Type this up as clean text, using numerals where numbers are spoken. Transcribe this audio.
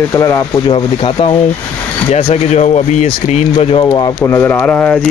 Colour आपको जो है वो दिखाता हूँ, जैसा कि जो है वो अभी ये स्क्रीन पर जो है वो आपको नज़र आ रहा है जी।